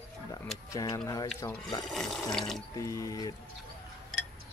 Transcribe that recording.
ដាក់មួយចានហើយចង់ដាក់មួយចានទៀត។